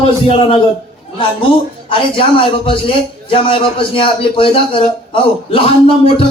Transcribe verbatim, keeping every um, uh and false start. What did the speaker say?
येडा नगर. नानभू, अरे ज्या मायबापासले ज्या मायबापासने आपले पैदा कर हो. लहान ना मोठं.